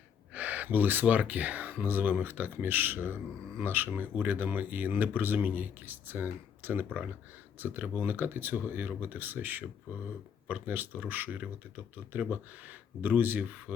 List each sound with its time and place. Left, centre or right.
0.3 s speech: right